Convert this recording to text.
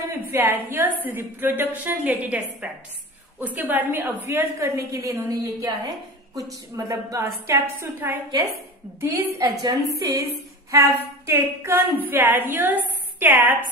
Various reproduction related aspects, उसके बारे में अवेयर करने के लिए इन्होंने ये क्या है कुछ मतलब स्टेप्स उठाए। Yes, these agencies have taken various steps.